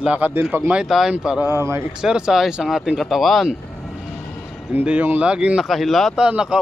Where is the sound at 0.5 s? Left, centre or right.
Right.